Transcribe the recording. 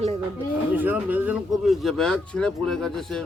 আমি সেরকম ভেবেছিলাম কবি যে ব্যাগ ছিঁড়ে পড়ে গেছে সে।